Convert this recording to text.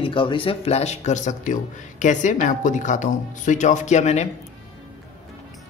Recovery से flash कर सकते हो। कैसे, मैं आपको दिखाता हूँ। स्विच ऑफ किया मैंने।